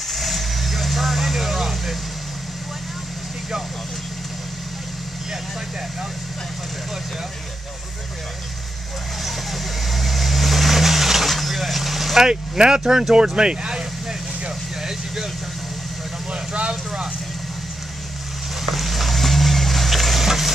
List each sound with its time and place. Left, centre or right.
0.1 s vehicle: centre
9.2 s vehicle: centre
12.2 s speech: right
14.8 s vehicle: centre
16.3 s vehicle: right
18.7 s vehicle: centre
20.2 s a sound: centre